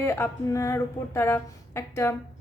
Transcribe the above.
আপনার উপর তারা একটা।